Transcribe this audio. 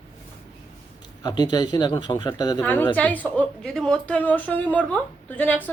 আপনি চাইছেন এখন সংসারটা যাতে পুনরায় আমি চাই যদি মরতে হয় আমি ওর সঙ্গেই মরবো, দুজন একসাথে।